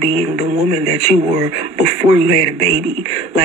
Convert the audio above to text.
Being the woman that you were before you had a baby. Like,